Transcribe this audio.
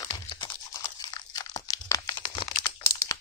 (no speech)